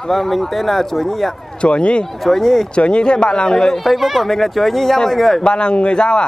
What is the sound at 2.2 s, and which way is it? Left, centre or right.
Speech, centre.